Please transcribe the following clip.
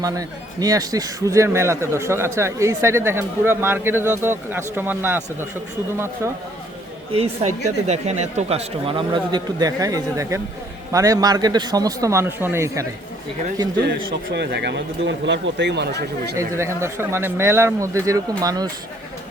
মানে নিয়ে আসছি সুজের মেলাতে দর্শক। আচ্ছা, এই সাইডে দেখেন পুরো মার্কেটে যত কাস্টমার না আছে দর্শক, শুধুমাত্র এই সাইডটাতে দেখেন এত কাস্টমার। আমরা যদি একটু দেখাই, এই যে দেখেন, মানে মার্কেটের সমস্ত মানুষ মানে এখানে। এখানে কিন্তু সবসময় থাকে, আমাদের দোকান খোলার পর থেকেই মানুষ এসে বসে। এই যে দেখেন দর্শক, মানে মেলার মধ্যে যেরকম মানুষ।